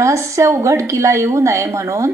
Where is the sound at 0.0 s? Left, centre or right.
Right.